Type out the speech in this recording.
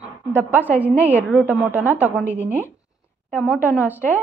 ದಪ್ಪ ಸೈಜಿಂದ 2 ಟೊಮೊಟೊನ ತಗೊಂಡಿದ್ದೀನಿ. ಟೊಮೊಟೊನೂ ಅಷ್ಟೇ.